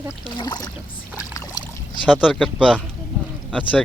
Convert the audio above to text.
সাঁতার কাটবা? আচ্ছা।